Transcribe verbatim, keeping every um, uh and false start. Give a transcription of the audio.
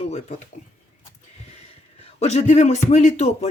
Випадку. Отже, дивимось Мелітополь.